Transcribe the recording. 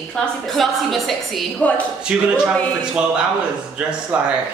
Classy but sexy. Classy but sexy. So you're going to travel for 12 hours dressed like...